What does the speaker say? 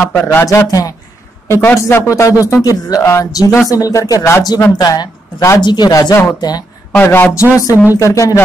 पर राजा थे। एक और चीज आपको बता दूं दोस्तों कि जिलों से मिलकर के राज्य बनता है, राज्य के राजा होते हैं, और राज्यों से मिलकर के यानी।